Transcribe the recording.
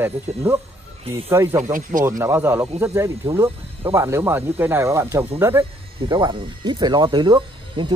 Về cái chuyện nước thì cây trồng trong bồn là bao giờ nó cũng rất dễ bị thiếu nước. Các bạn nếu mà như cây này các bạn trồng xuống đất ấy thì các bạn ít phải lo tới nước. Nhưng